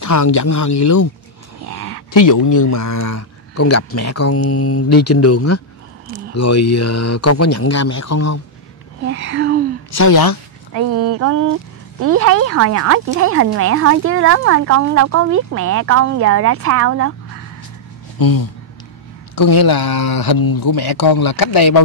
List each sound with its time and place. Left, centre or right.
0.0 s a woman's voice: left
2.1 s speech: left
6.0 s a sound: right
6.3 s speech: left
9.0 s speech: right
9.9 s a woman's voice: left
12.0 s speech: right
18.2 s a woman's voice: left